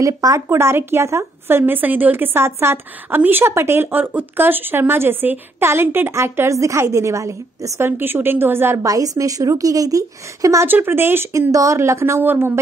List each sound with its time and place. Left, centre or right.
0.0 s a woman's voice: right
0.5 s a woman's voice: right
8.0 s a woman's voice: right
8.8 s a woman's voice: right
10.7 s a woman's voice: right
11.5 s speech: right